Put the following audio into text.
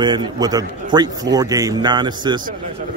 With a great floor game, 9 assists.